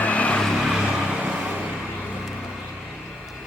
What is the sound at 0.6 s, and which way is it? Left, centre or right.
Vehicle, centre.